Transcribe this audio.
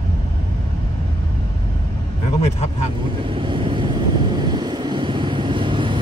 นะต้องไปทับทางนู้น